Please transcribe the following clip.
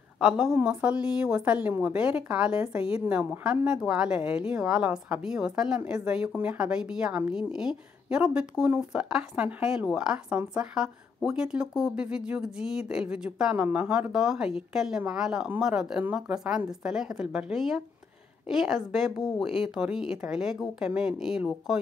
اللهم صل وسلم وبارك على سيدنا محمد وعلى آله وعلى أصحابه وسلم. ازيكم يا حبايبي، عاملين إيه؟ يا رب تكونوا في أحسن حال وأحسن صحة. وجيت لكم بفيديو جديد. الفيديو بتاعنا النهاردة هيتكلم على مرض النقرس عند السلاحف البرية، إيه أسبابه وإيه طريقة علاجه، وكمان إيه الوقاية.